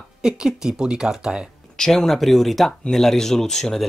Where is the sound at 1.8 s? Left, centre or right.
Centre.